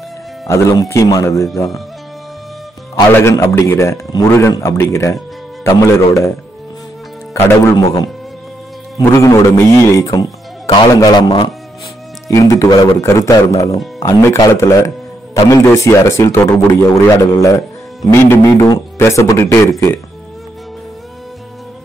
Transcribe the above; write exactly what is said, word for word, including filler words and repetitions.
அதில் முக்கியமானது தான் அழகன் அப்படிங்கிற முருகன் அப்படிங்கிற தமிழரோட கடவுள் முகம். முருகனோட மெய்யியல் இயக்கம் காலங்காலமாக இருந்துட்டு வர ஒரு கருத்தாக இருந்தாலும் அண்மை காலத்தில் தமிழ் தேசிய அரசியல் தொடர்புடைய உரையாடல்களில் மீண்டும் மீண்டும் பேசப்பட்டுக்கிட்டே இருக்கு.